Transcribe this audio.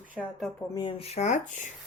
Musiała to pomieszać.